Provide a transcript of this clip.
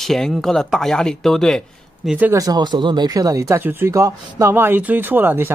前高的大压力，对不对？你这个时候手中没票的，你再去追高，那万一追错了，你想。